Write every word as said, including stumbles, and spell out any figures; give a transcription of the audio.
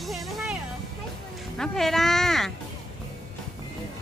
เพไม่ให้เหรอ น้องเพล่า